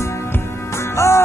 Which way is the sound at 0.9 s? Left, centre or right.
Left.